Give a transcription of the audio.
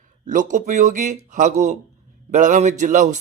ಲೋಕೋಪಯೋಗಿ ಹಾಗೂ ಬೆಳಗಾವಿ ಜಿಲ್ಲಾ.